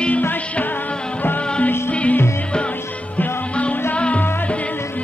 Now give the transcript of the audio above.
مشا.